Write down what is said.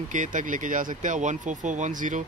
K तक लेके जा सकते हैं। 14410।